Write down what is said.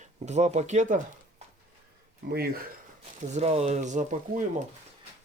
Два пакета. Ми їх зразу запакуємо.